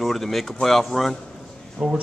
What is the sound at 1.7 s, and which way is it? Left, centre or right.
Speech, right.